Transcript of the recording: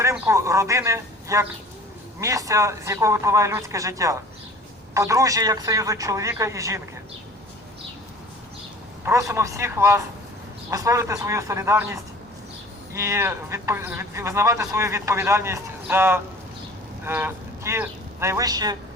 Підтримку родини як місця, з якого випливає людське життя, подружжя як союзу чоловіка і жінки. Просимо всіх вас висловлювати свою солідарність і визнавати свою відповідальність за ті найвищі.